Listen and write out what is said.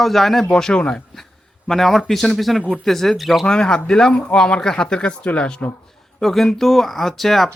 যায় না, বসেও নাই, মানে আমার পিছনে পিছনে ঘুরতেছে। যখন আমি হাত দিলাম ও আমার হাতের কাছে চলে আসলো। ও কিন্তু হচ্ছে।